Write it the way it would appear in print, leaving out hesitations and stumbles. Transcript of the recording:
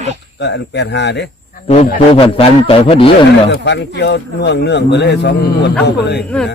ก็อัน85เด้ ปูผัดฟันไปพอดีเองบ่ ก็ฟันเกี่ยวน่วงเนื่องไปเลยสองงวดต่อไปเลยนะ